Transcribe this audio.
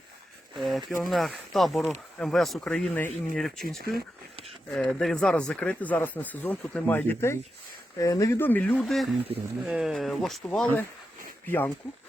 Піонер табору МВС України імені Рибчинської, де він зараз закритий, зараз не сезон, тут немає дітей. Невідомі люди влаштували п'янку.